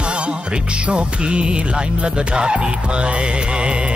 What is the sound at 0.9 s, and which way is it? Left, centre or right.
Speech, right.